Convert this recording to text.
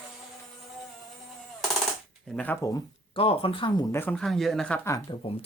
เห็นไหมครับผมก็ค่อนข้างหมุนได้ค่อนข้างเยอะนะครับอ่ะเดี๋ยวผม